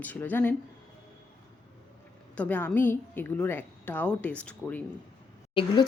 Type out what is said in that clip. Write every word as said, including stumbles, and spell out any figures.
ছিল জানেন। তবে আমি এগুলোর একটাও টেস্ট করিনি। এগুলো।